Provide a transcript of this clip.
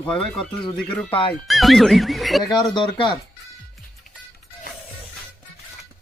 ভয় ভয় করতে যদি করে পাই, টাকা আরো দরকার।